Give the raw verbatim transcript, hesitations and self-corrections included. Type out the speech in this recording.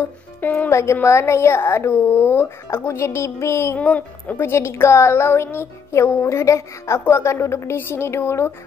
Hmm, bagaimana ya? Aduh, aku jadi bingung, aku jadi galau ini. Ya udah deh, aku akan duduk di sini dulu.